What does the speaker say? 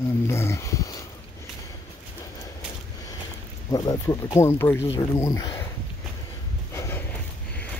And but that's what the corn prices are doing.